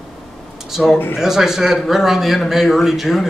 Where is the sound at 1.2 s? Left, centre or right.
Centre.